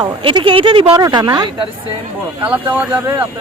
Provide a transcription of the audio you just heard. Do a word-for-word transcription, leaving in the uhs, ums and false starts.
এটা কি এইটারই বড়টা না? এটার সেম বড় কালার দেওয়া যাবে আপনার।